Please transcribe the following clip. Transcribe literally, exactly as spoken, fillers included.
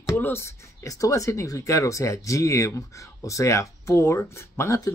Vehículos. Esto va a significar, o sea, G M, o sea, Ford, van a tener